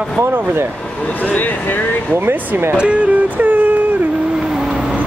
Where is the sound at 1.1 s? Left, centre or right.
Left.